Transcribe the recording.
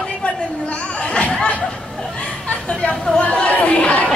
นี่กว่า1 ล้าน เตรียมตัวเลย